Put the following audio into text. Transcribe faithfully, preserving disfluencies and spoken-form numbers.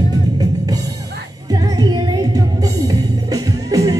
Kailay kapag.